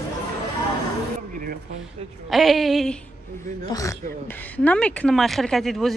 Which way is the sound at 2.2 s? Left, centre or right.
Centre.